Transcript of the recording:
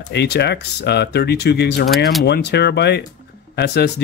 HX, 32 gigs of RAM, 1 terabyte SSD.